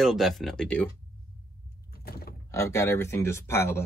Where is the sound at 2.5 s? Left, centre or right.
Centre.